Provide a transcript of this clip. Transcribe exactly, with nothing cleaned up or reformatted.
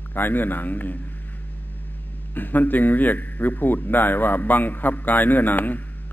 กายเนื้อหนังนี่ มันจึงเรียกหรือพูดได้ว่าบังคับกายเนื้อหนัง